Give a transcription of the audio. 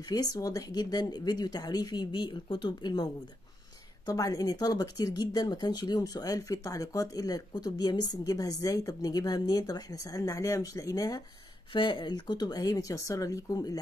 الفيس، واضح جدا فيديو تعريفي بالكتب الموجودة. طبعا ان طلبه كتير جدا ما كانش ليهم سؤال في التعليقات الا الكتب دي يا مس نجيبها إزاي، طب نجيبها منين، طب إحنا سألنا عليها مش لقيناها. فالكتب اهي متيسره ليكم اللي.